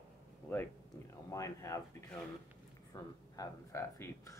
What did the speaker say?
Like, you know, mine have become from having fat feet.